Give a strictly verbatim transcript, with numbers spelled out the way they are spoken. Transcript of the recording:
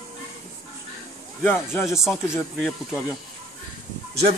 Viens, viens, je sens que je vais prier pour toi, viens. J'ai